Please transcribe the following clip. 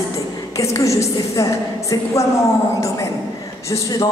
Qu'est-ce que je sais faire? C'est quoi mon domaine? Je suis dans